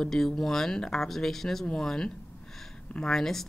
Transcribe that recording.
We'll do 1, the observation is 1, minus